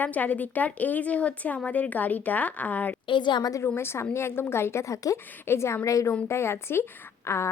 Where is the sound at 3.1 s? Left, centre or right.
Left.